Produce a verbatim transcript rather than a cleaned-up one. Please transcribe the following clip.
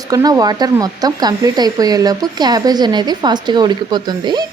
Water మొత్తం complete అయిపోయేలోపు cabbage అనేది ఫాస్ట్గా ఉడికిపోతుంది.